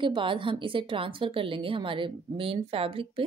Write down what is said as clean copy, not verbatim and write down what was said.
के बाद हम इसे ट्रांसफ़र कर लेंगे हमारे मेन फैब्रिक पे।